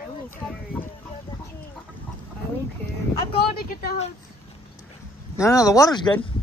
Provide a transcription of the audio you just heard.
I will carry. I'm going to get the hose. No, no, the water's good.